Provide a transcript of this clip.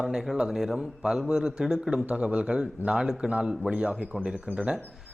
விசாரணைகள் அதே நேரம் பல்வேறு திடுக்கிடும் தகவல்கள் நாளுக்கு நாள் வெளியாகிக் கொண்டிருக்கின்றன.